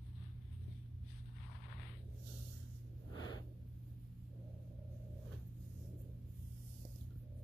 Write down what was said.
(no speech)